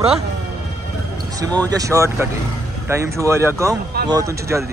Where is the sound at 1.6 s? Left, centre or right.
Centre.